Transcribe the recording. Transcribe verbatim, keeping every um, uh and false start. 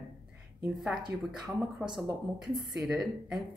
In fact, you would come across a lot more considered and